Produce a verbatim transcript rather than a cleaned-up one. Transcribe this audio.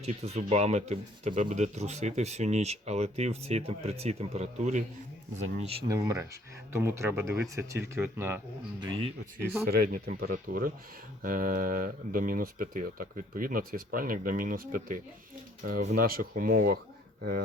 Зубами, ти, тебе буде трусити всю ніч, але ти в цій, тем- при цій температурі за ніч не вмреш. Тому треба дивитися тільки от на дві оці Ага. середні температури е, до мінус п'яти. Отак, відповідно, цей спальник до мінус п'яти. Е, в наших умовах. Е,